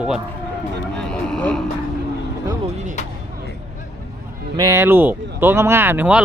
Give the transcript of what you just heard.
ก่อน เรื่องรู้ยี่นี่ แม่ลูกตัวงามๆนี่หัว